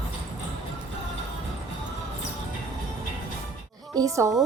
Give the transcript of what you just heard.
ఈ సాంగ్.